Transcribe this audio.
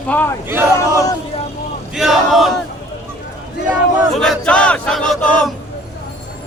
ভাই। জিয়ামন, জিয়ামন, শুভেচ্ছা স্বাগতম।